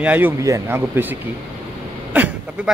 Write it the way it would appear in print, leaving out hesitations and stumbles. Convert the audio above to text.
Ayu mbiyen nganggo bis iki. Tapi pas